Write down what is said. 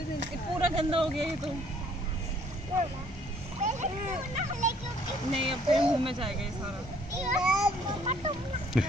पूरा गंदा हो गया ये तो। नहीं, अब तेरे मुंह में जाएगा ये सारा।